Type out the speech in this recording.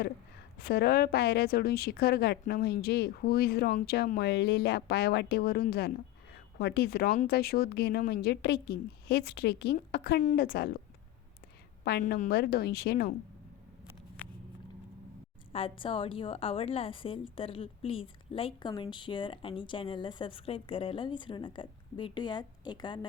सरळ पायऱ्या चढून शिखर गाठणं म्हणजे हू इज रॉंगच्या मळलेल्या पायवाटेवरून जाणं. What is रॉंगचा शोध घेणं म्हणजे ट्रेकिंग. हेच ट्रेकिंग अखंड चालू. पान नंबर 209. आजचा ऑडिओ आवडला असेल तर please like, comment, share आणि चॅनलला सबस्क्राईब करायला विसरू नका. भेटूयात एका.